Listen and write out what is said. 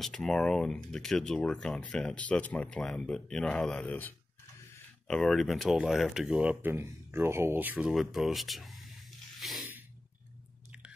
Tomorrow, and the kids will work on fence. That's my plan, but you know how that is. I've already been told I have to go up and drill holes for the wood posts.